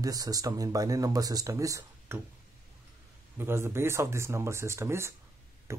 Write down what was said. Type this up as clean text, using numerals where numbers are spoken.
This system, in binary number system, is 2, because the base of this number system is 2.